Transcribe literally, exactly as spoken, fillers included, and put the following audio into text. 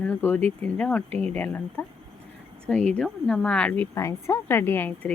ಗೋಧಿ ತಿಂದರೆ ಹೊಟ್ಟೆ ಹಿಡಿಯಲ್ಲ ಅಂತ. ಸೊ ಇದು ನಮ್ಮ ಆಳ್ವಿ ಪಾಯಸ ರೆಡಿ ಆಯ್ತು ರೀ.